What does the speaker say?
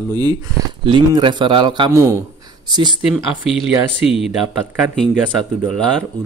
Melalui link referral kamu. Sistem afiliasi, dapatkan hingga $1.